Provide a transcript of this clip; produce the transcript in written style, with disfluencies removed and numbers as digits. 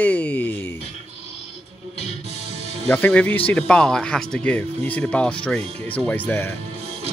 Yeah, I think if you see the bar, it has to give. When you see the bar streak, it's always there.